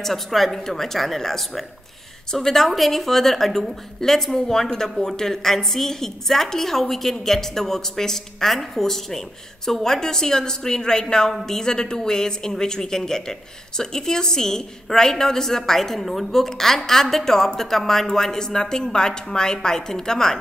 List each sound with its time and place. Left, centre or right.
0.0 s a woman's voice: centre